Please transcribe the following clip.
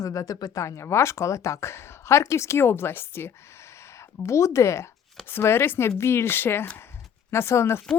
Задати питання. Важко, але так. В Харківській області буде з вересня більше населених пунктів.